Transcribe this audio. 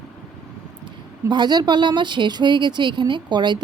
ভাজার পালা আমার শেষ হয়ে গেছে। এখানে কড়াইতে।